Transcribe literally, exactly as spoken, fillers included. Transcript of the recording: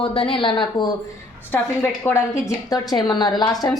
వద్దని ఇలా నాకు స్టఫింగ్ పెట్టుకోవడానికి జిప్ తోటి చేయమన్నారు. Last time.